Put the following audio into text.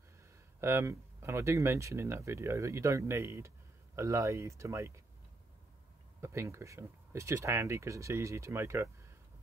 And I do mention in that video that you don't need a lathe to make a pincushion. It's just handy because it's easy to make a